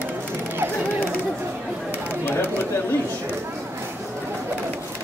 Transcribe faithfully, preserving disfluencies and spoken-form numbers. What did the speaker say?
What happened with that leash?